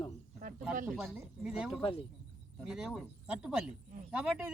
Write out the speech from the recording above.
తట్టుపల్లి. మీదేవురు? మీదేవురు? తట్టుపల్లి. కాబట్టి.